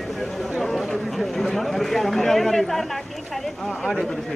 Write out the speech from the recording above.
ఏం లేదు సార్, నాకు కరెంట్.